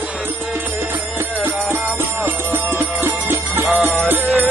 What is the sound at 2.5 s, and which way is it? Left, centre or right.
Music, right.